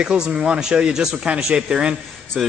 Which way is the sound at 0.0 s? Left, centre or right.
Centre.